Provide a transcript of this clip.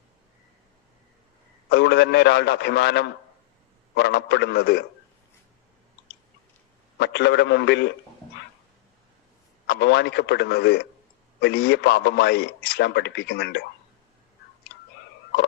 അതുകൊണ്ട് തന്നെ ഒരാളുടെ അഭിമാനം വ്രണപ്പെടുന്നത്, മറ്റുള്ളവരുടെ മുമ്പിൽ അപമാനിക്കപ്പെടുന്നത് വലിയ പാപമായി ഇസ്ലാം പഠിപ്പിക്കുന്നുണ്ട്.